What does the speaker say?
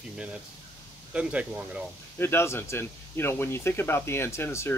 Few minutes. Doesn't take long at all. It doesn't. And, you know, when you think about the antennas here